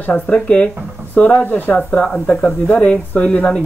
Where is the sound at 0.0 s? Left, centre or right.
Left.